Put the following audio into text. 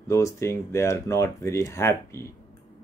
Those things they are not very happy.